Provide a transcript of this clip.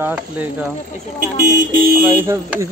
लेगा। ये सब।